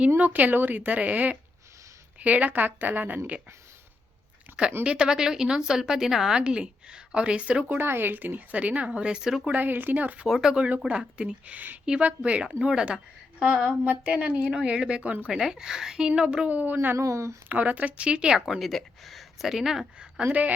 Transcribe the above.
ಇನ್ನೂ ಕೆಲವ್ರು ಇದ್ದಾರೆ, ಹೇಳೋಕ್ಕಾಗ್ತಾಯಿಲ್ಲ ನನಗೆ. ಖಂಡಿತವಾಗ್ಲೂ ಇನ್ನೊಂದು ಸ್ವಲ್ಪ ದಿನ ಆಗಲಿ, ಅವ್ರ ಹೆಸರು ಕೂಡ ಹೇಳ್ತೀನಿ, ಸರಿನಾ? ಅವ್ರ ಹೆಸರು ಕೂಡ ಹೇಳ್ತೀನಿ, ಅವ್ರ ಫೋಟೋಗಳ್ನು ಕೂಡ ಹಾಕ್ತೀನಿ. ಇವಾಗ ಬೇಡ, ನೋಡೋದ. ಮತ್ತು ನಾನು ಏನೋ ಹೇಳಬೇಕು ಅಂದ್ಕೊಂಡೆ. ಇನ್ನೊಬ್ಬರು ನಾನು ಅವ್ರ ಹತ್ರ ಚೀಟಿ ಹಾಕ್ಕೊಂಡಿದ್ದೆ, ಸರಿನಾ? ಅಂದರೆ.